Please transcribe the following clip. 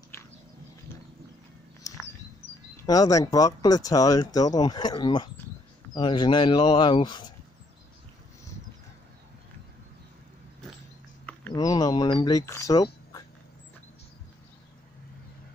Ja, dann wackelt es halt, oder? Wenn man schneller läuft. Und nochmal einen Blick zurück.